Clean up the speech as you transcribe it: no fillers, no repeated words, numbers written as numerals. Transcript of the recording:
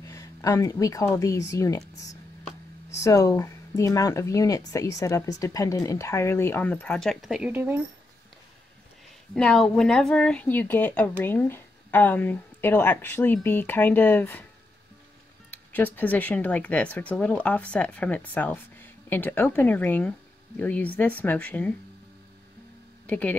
We call these units. So the amount of units that you set up is dependent entirely on the project that you're doing. Now, whenever you get a ring, it'll actually be kind of just positioned like this, where it's a little offset from itself. And to open a ring, you'll use this motion to get